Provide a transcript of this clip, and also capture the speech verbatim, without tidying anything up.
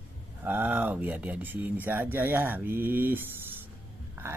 Wow, biar dia di sini saja ya. Wis.